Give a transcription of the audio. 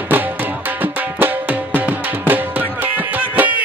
(no speech)